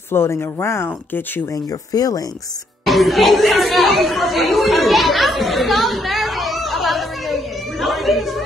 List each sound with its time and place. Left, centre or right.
0.1 s speech: left
1.5 s speech: left
2.8 s speech: centre
7.8 s a sound: centre